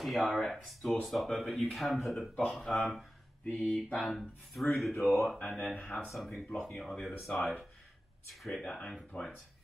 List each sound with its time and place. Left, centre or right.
0.0 s speech: centre
5.0 s speech: left
5.5 s speech: centre
8.6 s speech: centre